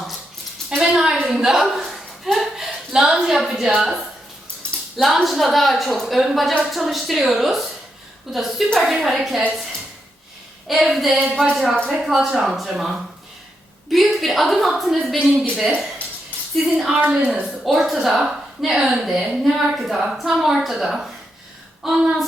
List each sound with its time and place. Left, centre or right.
0.8 s a sound: centre
1.3 s a woman's voice: centre
1.9 s a sound: centre
4.6 s cutlery: left
4.9 s a woman's voice: centre
10.7 s a woman's voice: centre
17.1 s a woman's voice: centre
17.6 s a woman's voice: centre